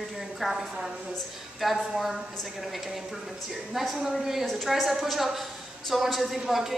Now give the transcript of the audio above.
You're doing crappy form, because bad form isn't going to make any improvements here. Next one that we're doing is a tricep push-up. So I want you to think about getting